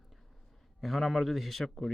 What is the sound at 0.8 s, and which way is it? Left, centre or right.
A man's voice, centre.